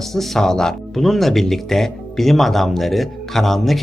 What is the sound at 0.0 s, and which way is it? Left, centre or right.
Speech, centre.